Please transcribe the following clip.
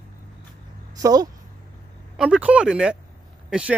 So I'm recording that and sharing.